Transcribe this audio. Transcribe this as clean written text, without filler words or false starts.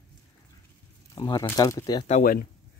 Vamos a arrancar, que este ya está bueno.